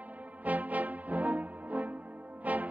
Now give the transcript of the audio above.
(no speech)